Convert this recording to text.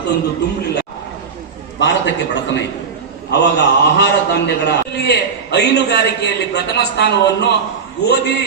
ಒಂದು ತುಂಬಲಿಲ್ಲ. ಭಾರತಕ್ಕೆ ಬಡತನ ಇತ್ತು. ಅವಾಗ ಆಹಾರ ಧಾನ್ಯಗಳ ಹೈನುಗಾರಿಕೆಯಲ್ಲಿ ಪ್ರಥಮ ಸ್ಥಾನವನ್ನು ಗೋಧಿ.